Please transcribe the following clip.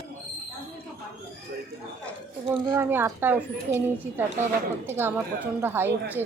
তো বন্ধুরা, আমি 8টায় ওষুধ খেয়ে নিয়েছি। তারপর থেকে আমার প্রচণ্ড হাই উঠছে।